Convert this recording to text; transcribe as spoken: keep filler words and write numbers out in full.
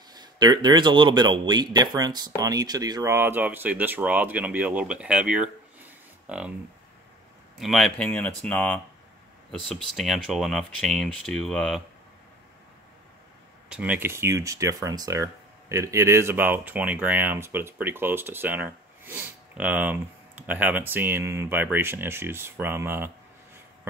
There, there is a little bit of weight difference on each of these rods. Obviously, this rod's gonna be a little bit heavier. Um, in my opinion, it's not a substantial enough change to, uh, to make a huge difference there. It, it is about twenty grams, but it's pretty close to center. Um, I haven't seen vibration issues from, uh,